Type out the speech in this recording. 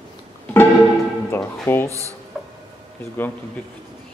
The hose is going to be fitted.